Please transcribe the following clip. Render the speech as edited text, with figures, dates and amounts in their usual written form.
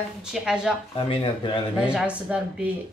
شي حاجة. امين يا رب العالمين. الله يجعل سيدي ربي.